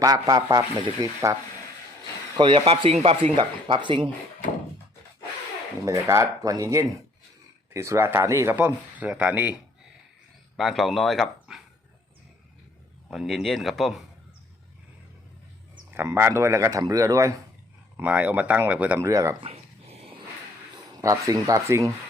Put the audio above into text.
ป๊าบป๊าบป๊าบมันจะกรีดป๊าบ เขาเรียกป๊าบซิงป๊าบซิงกับป๊าบซิง นี่บรรยากาศวันเย็นๆ ที่สุราษฎร์ธานีครับผมสุราษฎร์ธานี บ้านคลองน้อยครับ วันเย็นๆครับผม ทำบ้านด้วยแล้วก็ทำเรือด้วย ไม้เอามาตั้งไว้เพื่อทำเรือครับ ปาบซิงปาบซิง